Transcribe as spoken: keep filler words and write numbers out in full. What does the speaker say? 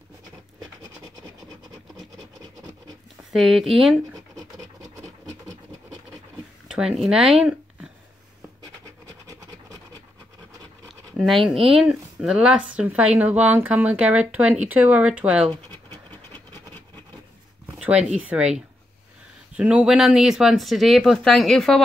thirteen, twenty-nine, nineteen. The last and final one, can we get a twenty-two or a twelve? twenty-three. So no win on these ones today, but thank you for watching.